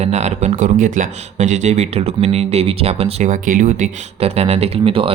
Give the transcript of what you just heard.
त्यांना अर्पण करून घेतला. म्हणजे जे विठ्ठल रुक्मिणी देवीची आपण सेवा केली होती तर त्यांना देखील मी तो.